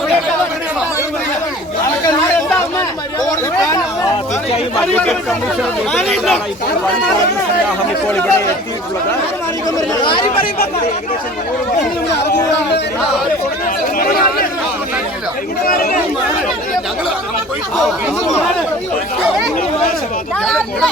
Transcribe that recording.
തീർച്ചയായും advocate commissioner നേതൃത്വത്തിലാണ് ഇപ്പോൾ വൻ പോലീസ് സന്നാഹം ഇപ്പോൾ ഇവിടെ എത്തിയിട്ടുള്ളത്. ഏകദേശം 100 വർഷത്തിന്.